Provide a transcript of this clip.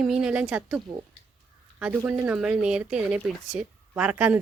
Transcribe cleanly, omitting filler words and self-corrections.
മീനെല്ലാം ചത്തുപോകും. അതുകൊണ്ട് നമ്മൾ നേരത്തെ അതിനെ പിടിച്ച് വറക്കാമെന്ന്.